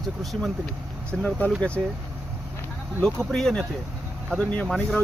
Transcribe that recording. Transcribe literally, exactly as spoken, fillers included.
कृषी मंत्री, सिन्नर तालुक्याचे लोकप्रिय नेते आदरणीय माणिकराव.